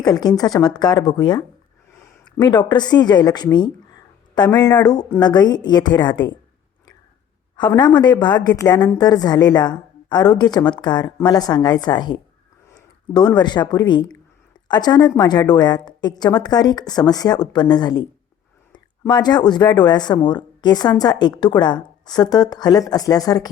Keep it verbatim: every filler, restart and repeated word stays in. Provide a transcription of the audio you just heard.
कल्कींचा चमत्कार बघूया. मी doctor C Jayalakshmi, Tamil Nadu, नगई येथे राहते. हवनामध्ये भाग घेतल्यानंतर झालेला आरोग्य चमत्कार मला सांगायचा आहे. दोन वर्षापूर्वी अचानक माझ्या डोळ्यात एक चमत्कारिक समस्या उत्पन्न झाली. माझ्या उजव्या डोळ्यासमोर केसांचा एक तुकडा सतत हलत असल्यासारखे.